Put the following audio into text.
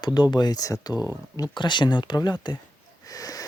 Подобається, то, ну, краще не відправляти.